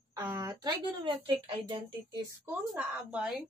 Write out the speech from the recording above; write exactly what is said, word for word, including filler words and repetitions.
uh, trigonometric identities kung naabay.